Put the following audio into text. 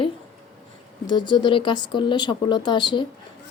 ধৈর্য ধরে কাজ করলে সফলতা আসে।